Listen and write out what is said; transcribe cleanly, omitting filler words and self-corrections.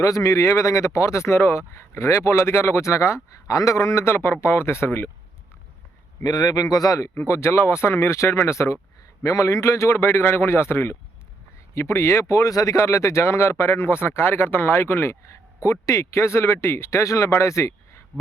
ఈరోజు మీరు ఏ విధంగా అయితే ప్రవర్తిస్తున్నారో రేపు వాళ్ళు అధికారంలోకి వచ్చినాక అందరికి రెండింతలు ప్రవర్తిస్తారు వీళ్ళు. మీరు రేపు ఇంకోసారి ఇంకో జిల్లా వస్తానని మీరు స్టేట్మెంట్ ఇస్తారు, మిమ్మల్ని ఇంట్లో నుంచి కూడా బయటకు రానికుండా చేస్తారు వీళ్ళు. ఇప్పుడు ఏ పోలీస్ అధికారులు అయితే జగన్ గారు పర్యటనకు వస్తున్న కార్యకర్తల నాయకుల్ని కొట్టి కేసులు పెట్టి స్టేషన్లో పడేసి.